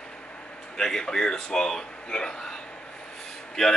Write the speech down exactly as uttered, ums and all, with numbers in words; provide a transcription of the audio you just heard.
Gotta get beer to swallow it. Got